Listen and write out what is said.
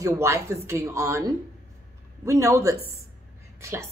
Your wife is going on. We know this. Class.